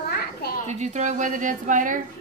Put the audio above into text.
Did you throw away the dead spider?